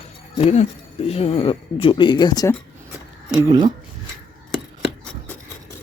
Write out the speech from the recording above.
দেখলেন জড়িয়ে গেছে এগুলো।